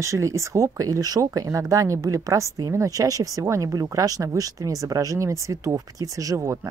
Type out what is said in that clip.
Шили из хлопка или шелка, иногда они были простыми, но чаще всего они были украшены вышитыми изображениями цветов, птиц и животных.